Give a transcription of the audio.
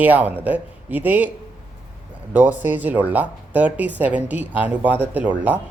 ചെയ്യാവുന്നത് ഇതേ ഡോസേജിലുള്ള 30-70 അനുപാതത്തിലുള്ള